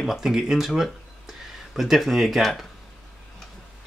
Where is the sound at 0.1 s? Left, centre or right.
Centre.